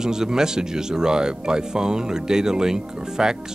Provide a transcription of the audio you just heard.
Thousands of messages arrive by phone or data link or fax.